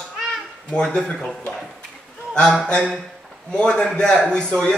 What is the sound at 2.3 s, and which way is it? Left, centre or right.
A man's voice, centre.